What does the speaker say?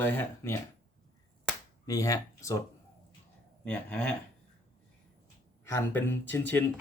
เลยฮะเนี่ย นี่ฮะสด เนี่ยเห็นไหมฮะ หั่นเป็นชิ้นๆ